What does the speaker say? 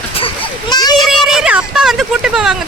இரு, இரு, இரு, இரு. அப்பா வந்து கூட்டு போவாங்க.